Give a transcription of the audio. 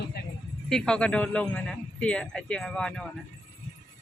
ที่เขากระโดดลงอะนะที่ไอเจียงไอวานอนนะ